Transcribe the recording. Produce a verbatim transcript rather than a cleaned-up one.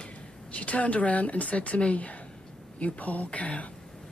She turned around and said to me, "You poor cow."